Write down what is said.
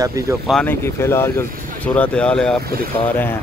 अभी जो पानी की फ़िलहाल जो सूरत हाल है आपको दिखा रहे हैं।